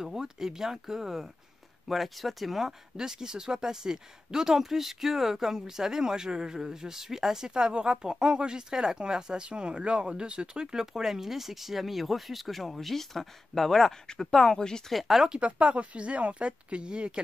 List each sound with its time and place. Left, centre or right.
0.0 s speech: centre
3.0 s speech: centre
14.9 s speech: centre
15.4 s speech: right